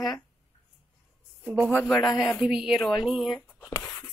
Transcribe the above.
है, बहुत बड़ा है, अभी भी ये रोल नहीं है।